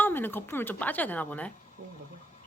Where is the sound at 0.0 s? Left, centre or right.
Centre.